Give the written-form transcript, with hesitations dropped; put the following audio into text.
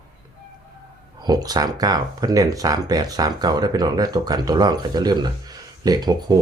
639 เพิ่นเน้น38 39ได้พี่น้องได้ตัวกันตัวร่องก็จะเริ่มนะเลข6คู่